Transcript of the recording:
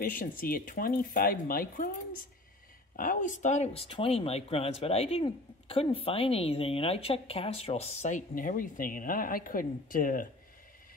Efficiency at 25 microns? I always thought it was 20 microns, but I couldn't find anything, and I checked Castrol's site and everything, and I couldn't.